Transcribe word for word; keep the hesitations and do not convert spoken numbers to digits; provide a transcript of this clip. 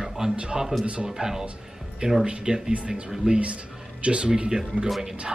On top of the solar panels in order to get these things released, just so we could get them going in time.